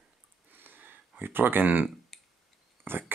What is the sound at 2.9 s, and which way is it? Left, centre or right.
Speech, right.